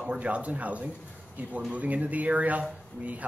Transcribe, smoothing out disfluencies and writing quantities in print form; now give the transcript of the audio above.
More jobs and housing. People are moving into the area. We have